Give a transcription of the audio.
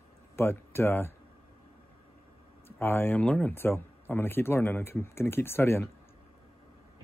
But I am learning, so I'm going to keep learning. I'm going to keep studying.